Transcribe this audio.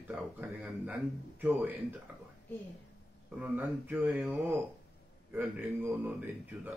たお金が何兆円とあるわけ。その何兆円をいわゆる連合の連中だ。